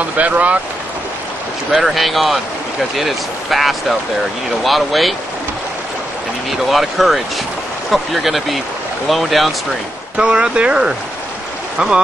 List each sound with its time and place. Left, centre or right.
0.2 s speech: right
1.7 s speech: centre
6.7 s speech: centre
10.1 s speech: centre